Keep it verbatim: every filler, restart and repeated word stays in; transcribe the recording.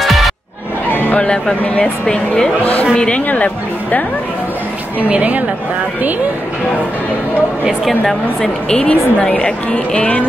Hola, familia Spanglish. Miren a la Pita y miren a la Tati. Es que andamos en eighties Night aquí en